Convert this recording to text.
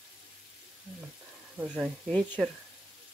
Вот, уже вечер.